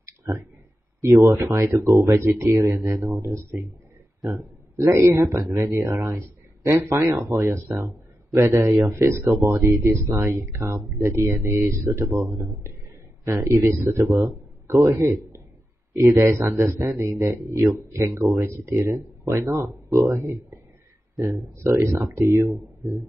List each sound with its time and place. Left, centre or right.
1.2 s speech: right
3.1 s a man's voice: right